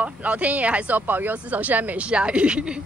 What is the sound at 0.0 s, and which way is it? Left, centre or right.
A woman's voice, centre.